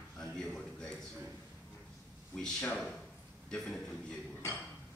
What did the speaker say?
And be able to guide through. We shall definitely be able.